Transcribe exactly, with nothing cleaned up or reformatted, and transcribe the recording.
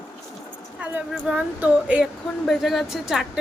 Hello everyone, তো এখন বেজে গেছে চারটে।